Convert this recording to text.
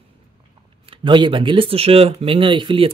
Neue evangelistische Menge. Ich will jetzt